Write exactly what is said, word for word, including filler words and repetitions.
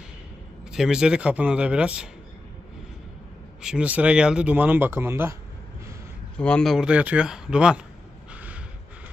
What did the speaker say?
Temizledi kapını da biraz. Şimdi sıra geldi Duman'ın bakımında. Duman da burada yatıyor. Duman.